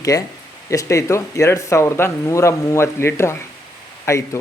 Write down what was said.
ಎಷ್ಟಾಯಿತು? 2130 ಲೀಟ್ರ್ ಆಯಿತು.